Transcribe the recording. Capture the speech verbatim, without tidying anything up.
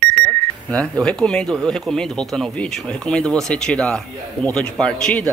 Certo? Né? Eu recomendo, eu recomendo, voltando ao vídeo, eu recomendo você tirar o motor de partida.